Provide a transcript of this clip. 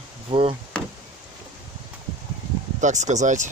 В, так сказать,